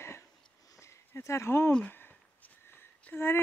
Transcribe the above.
It's at home. Because I didn't.